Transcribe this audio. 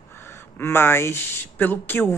Mas, pelo que eu